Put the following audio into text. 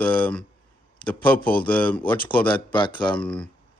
The purple, the what you call that back.